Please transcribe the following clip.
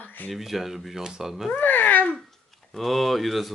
Nie widziałem, żebyś miał salmę. Mam! O, i.